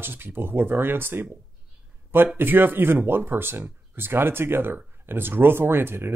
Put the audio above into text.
People who are very unstable. But if you have even one person who's got it together and is growth-oriented and